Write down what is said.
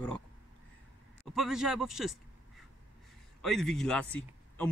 Roku. Opowiedziałem o wszystkim. O inwigilacji, o